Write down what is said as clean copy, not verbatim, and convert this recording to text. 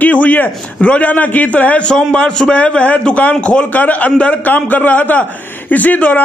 की हुई है। रोजाना की तरह सोमवार सुबह वह दुकान खोलकर अंदर काम कर रहा था। इसी दौरान।